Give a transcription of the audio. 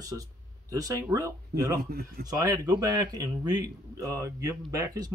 Says, this ain't real, you know. So I had to go back and give him back his